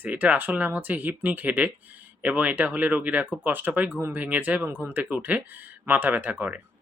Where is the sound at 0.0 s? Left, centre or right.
Right.